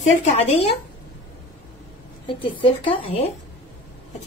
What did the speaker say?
سلكه عادية، حتة سلكه اهي.